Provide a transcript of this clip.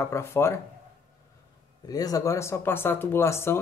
Para fora. Beleza? Agora é só passar a tubulação.